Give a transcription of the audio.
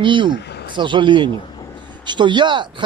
К сожалению, что я